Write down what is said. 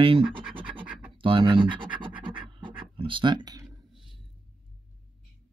Diamond, and a stack.